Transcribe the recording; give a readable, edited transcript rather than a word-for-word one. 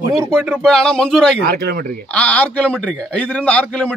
3 ಕೋಟಿ ರೂಪಾಯಿ ಹಣ ಮಂಜೂರಾಗಿದೆ. 6 ಕಿಲೋಮೀಟರ್ಗೆ, 6 ಕಿಲೋಮೀಟರ್ಗೆ, 5ರಿಂದ 6 ಕಿಲೋಮೀಟರ್.